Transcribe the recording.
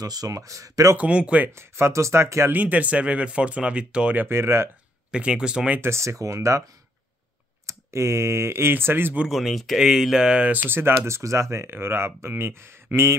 Insomma. Però comunque fatto sta che all'Inter serve per forza una vittoria perché in questo momento è seconda. E il Salisburgo e il Sociedad, scusate, ora mi